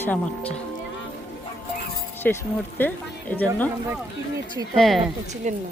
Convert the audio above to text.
আমারটা শেষ মুহূর্তে, এই জন্য। আমরা কিনেছি। হ্যাঁ। ছিলেন না।